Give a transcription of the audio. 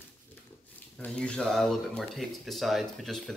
And then usually I'll add a little bit more tape to the sides, but just for